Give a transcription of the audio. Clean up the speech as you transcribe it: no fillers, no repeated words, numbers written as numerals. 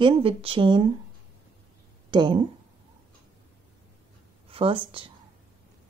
Begin with chain 10. First